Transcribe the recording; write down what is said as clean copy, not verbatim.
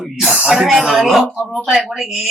ఈ 10 నెలల్లో ఒక్క రూపాయి కూడా.